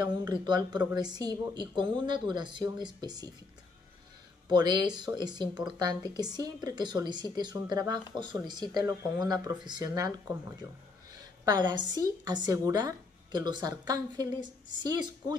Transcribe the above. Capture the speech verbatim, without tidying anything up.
Un ritual progresivo y con una duración específica. Por eso es importante que siempre que solicites un trabajo, solicítalo con una profesional como yo, para así asegurar que los arcángeles sí escuchan.